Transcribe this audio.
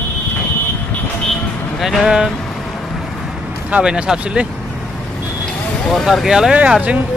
ओंखायनो थाबायना साबसिनलै, दरखार गैयालै हारसिं।